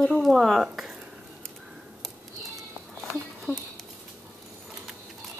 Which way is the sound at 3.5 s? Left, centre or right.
Right.